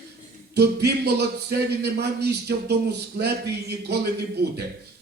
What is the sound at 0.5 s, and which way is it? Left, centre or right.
Speech, right.